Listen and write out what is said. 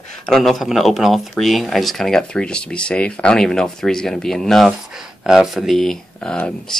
I don't know if I'm going to open all three. I just kind of got three just to be safe. I don't even know if three is going to be enough for the